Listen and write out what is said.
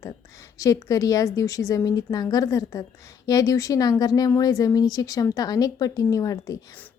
शेतकरी याच दिवशी जमिनीत नांगर धरतात. या दिवशी नांगरण्यामुळे जमिनीची क्षमता अनेक पटींनी वाढते.